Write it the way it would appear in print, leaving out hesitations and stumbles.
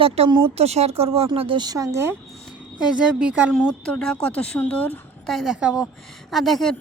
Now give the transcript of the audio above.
একটা মুহূর্ত শেয়ার করব আপনাদের সঙ্গে। এই যে বিকাল মুহূর্তটা কত সুন্দর, তাই দেখাবো। আর দেখেন।